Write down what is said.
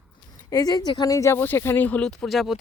এই যে যেখানেই যাব সেখানেই হলুদ প্রজাপতি।